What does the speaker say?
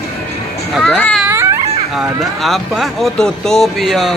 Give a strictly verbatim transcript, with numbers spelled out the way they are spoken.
Ada? Ada apa? Oh, tutup, iya.